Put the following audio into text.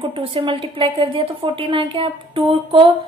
को 2 से मल्टीप्लाई कर दिया तो 14 आ गया। अब 2 को